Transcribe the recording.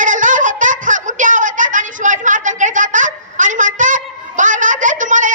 लाल होतात, मुठ्या आवळतात आणि शिवाजी महाराजांकडे जातात आणि म्हणतात, बाळराजे, तुम्हाला.